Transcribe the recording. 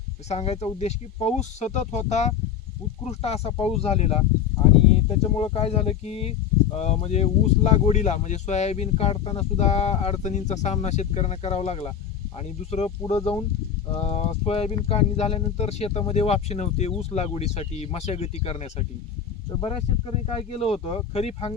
सांगायचा उद्देश की पाऊस सतत होता, उत्कृष्ट असा पाऊस झालेला आणि त्याच्यामुळं काय झालं की म्हणजे ऊस लागवडीला म्हणजे सोयाबीन काढताना सुद्धा अडचणींचा सामना शेतकऱ्यांना करावा लागला. आणि दुसरं पुढं जाऊन सोयाबीन काढणी झाल्यानंतर शेतामध्ये वापशी नव्हते ऊस लागवडीसाठी, मशागती करण्यासाठी. तर बऱ्याच शेतकऱ्यांनी काय केलं होतं, खरीप.